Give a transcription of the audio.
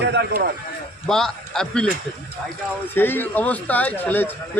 বা অ্যাপিলেটেড, সেই অবস্থায় ছেলে।